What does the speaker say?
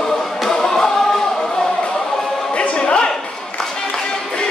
一起来。